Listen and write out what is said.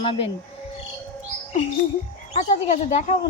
জানাবেন। আচ্ছা ঠিক আছে, দেখাবো।